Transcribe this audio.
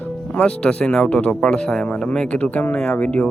મસ્ત સીન આવતો હતો પડછાયામાં. તો મેં કીધું કેમ નહીં આ વીડિયો.